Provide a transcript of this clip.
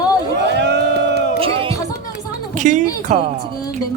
이거 오늘 다섯 명이서 하는 곡인데 저희 지금.